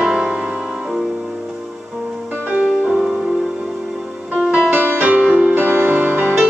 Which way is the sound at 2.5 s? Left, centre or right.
Right.